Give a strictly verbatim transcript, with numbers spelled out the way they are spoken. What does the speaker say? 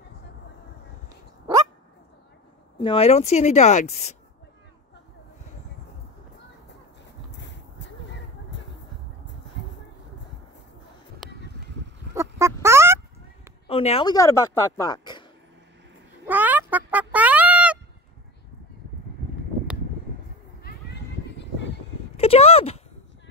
No, I don't see any dogs. Oh, now we got a buck, buck, buck. Good job.